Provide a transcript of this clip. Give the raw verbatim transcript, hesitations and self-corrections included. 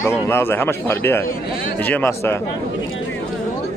Салом, нағзай, ҳамаш фарбия. Иҷем аста.